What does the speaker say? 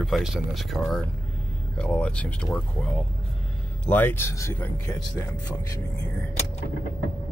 Replaced in this car, and all that seems to work well. Lights, let's see if I can catch them functioning here.